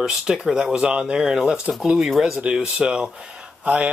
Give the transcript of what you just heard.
Sticker that was on there, and it left a gluey residue, so I